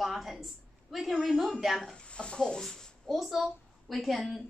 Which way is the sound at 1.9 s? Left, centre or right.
Left.